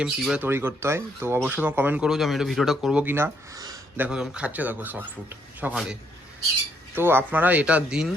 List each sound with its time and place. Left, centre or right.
0.0 s speech: centre